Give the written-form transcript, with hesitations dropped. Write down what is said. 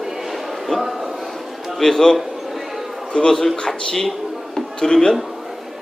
응? 그래서 그것을 같이 들으면.